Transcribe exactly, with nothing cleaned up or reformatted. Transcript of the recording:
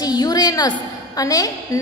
Uranus અને.